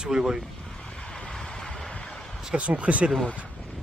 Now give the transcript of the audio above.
Si vous les voyez. Parce qu'elles sont pressées les mouettes.